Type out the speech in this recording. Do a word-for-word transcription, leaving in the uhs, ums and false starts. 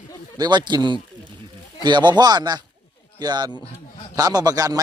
หรือว่ากิน เกลือบ่พอนะเกลือ ถามมาประกันไหม